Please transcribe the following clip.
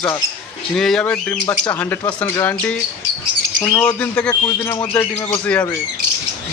নিয়ে যাবে, ডিম বাচ্চা 100% গ্যারান্টি। 15 দিন থেকে 20 দিনের মধ্যে ডিমে বসে যাবে।